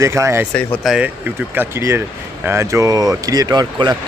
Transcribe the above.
देखा ऐसा ही होता है यूट्यूब का क्रिएटर जो क्रिएटर।